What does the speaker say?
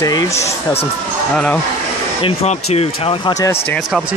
Stage, have some, I don't know, impromptu talent contest, dance competition.